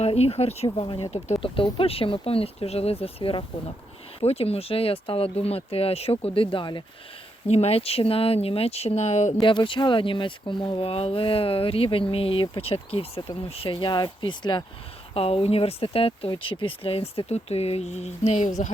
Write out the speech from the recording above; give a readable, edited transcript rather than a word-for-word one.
І харчування. Тобто у Польщі ми повністю жили за свій рахунок. Потім вже я стала думати, а що, куди далі. Німеччина, Німеччина. Я вивчала німецьку мову, але рівень мій початківся, тому що я після університету чи після інституту нею взагалі.